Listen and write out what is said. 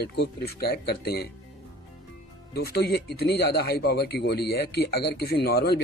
को प्रिस्क्राइब करते हैं। दोस्तों, ये इतनी ज़्यादा हाई पावर की गोली है कि अगर किसी नॉर्मल